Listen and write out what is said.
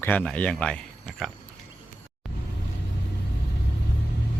แค่ไหนอย่างไรนะครับ